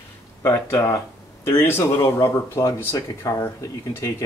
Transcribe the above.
But there is a little rubber plug, just like a car, that you can take